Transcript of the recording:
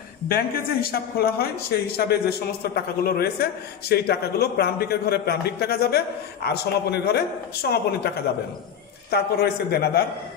ব্যাংকে যে হিসাব খোলা হয় সেই হিসাবে যে সমস্ত টাকাগুলো রয়েছে সেই টাকাগুলো প্রারম্ভিকের ঘরে প্রারম্ভিক টাকা যাবে আর সমাপনীর ঘরে সমাপনী টাকা যাবে। তারপর রয়েছে দেনাদার।